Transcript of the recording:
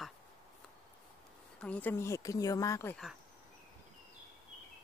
ตรงนี้จะมีเห็ดขึ้นเยอะมากเลยค่ะ